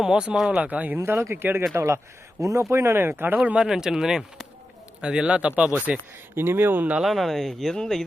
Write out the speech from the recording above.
மோசமானவளாக்கா, இந்த அளவுக்கு கேடு கெட்டவளா, உன்னை போய் நான் கடவுள் மாதிரி நினச்சிருந்தேனே, அது எல்லாம் தப்பாக போச்சு. இனிமேல் உன்னால நான் எந்த.